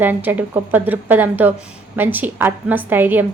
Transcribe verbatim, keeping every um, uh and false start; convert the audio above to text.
గొప్ప దృక్పథంతో, మంచి ఆత్మస్థైర్యం.